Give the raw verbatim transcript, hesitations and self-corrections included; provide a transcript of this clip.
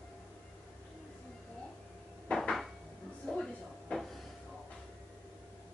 すごいでしょ。